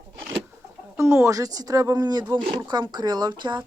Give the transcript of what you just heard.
Ножиці треба мені двом куркам крила втяти.